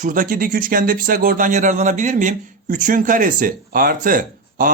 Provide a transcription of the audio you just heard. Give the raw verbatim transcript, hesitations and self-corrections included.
Şuradaki dik üçgende Pisagor'dan yararlanabilir miyim? üçün karesi artı